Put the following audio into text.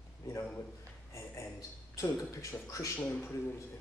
You know, and took a picture of Krishna and put it in